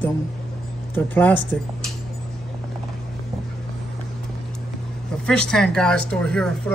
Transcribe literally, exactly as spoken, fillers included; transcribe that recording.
Them, they're plastic. The fish tank guys store here in front.